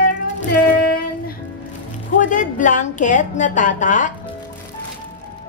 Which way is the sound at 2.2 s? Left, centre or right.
Left.